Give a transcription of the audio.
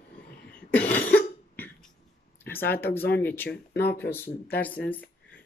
Saat 9:10 geçiyor. Ne yapıyorsun derseniz.